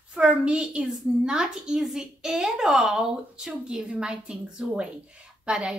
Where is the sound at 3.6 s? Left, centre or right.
Right.